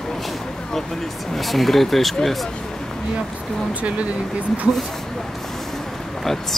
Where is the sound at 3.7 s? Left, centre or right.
Right.